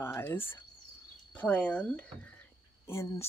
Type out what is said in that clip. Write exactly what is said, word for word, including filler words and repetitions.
Planned in.